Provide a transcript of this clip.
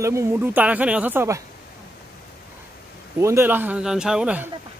Lawv mus mus du tas na, koj niam txhob txhawj pais. Kuv ua ntej los ntshai ua na.